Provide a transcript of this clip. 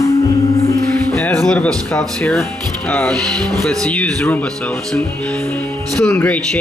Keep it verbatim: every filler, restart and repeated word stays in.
It has a little bit of scuffs here, uh, but it's a used Roomba, so it's in, still in great shape.